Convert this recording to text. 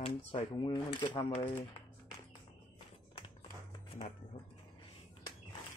ใส่ถุงมือมันจะทำอะไร ถนัดครับ